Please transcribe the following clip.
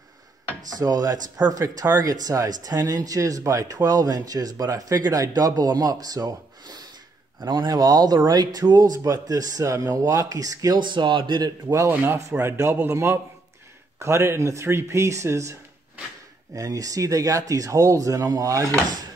So that's perfect target size, 10 inches by 12 inches, but I figured I'd double them up. So I don't have all the right tools, but this Milwaukee Skilsaw did it well enough where I doubled them up, cut it into three pieces, and you see they got these holes in them. Well, I just